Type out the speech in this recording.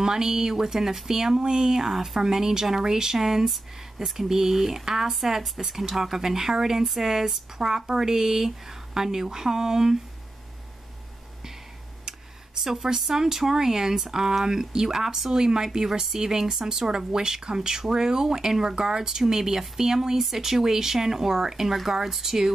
Money within the family for many generations. This can be assets. This can talk of inheritances, property, a new home. So for some Taurians, you absolutely might be receiving some sort of wish come true in regards to maybe a family situation or in regards to